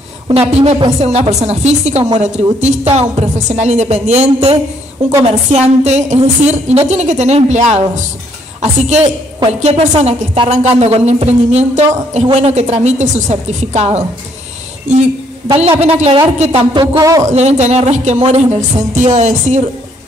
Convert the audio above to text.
Una pyme puede ser una persona física, un monotributista, un profesional independiente, un comerciante, es decir, y no tiene que tener empleados. Así que cualquier persona que está arrancando con un emprendimiento es bueno que tramite su certificado. Y vale la pena aclarar que tampoco deben tener resquemores en el sentido de decir,